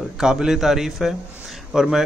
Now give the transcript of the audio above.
काबिल तारीफ़ है। और मैं।